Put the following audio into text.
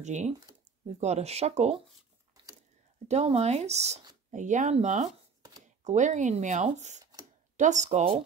We've got a Shuckle, a Dhelmise, a Yanma, Galarian Meowth, Duskull.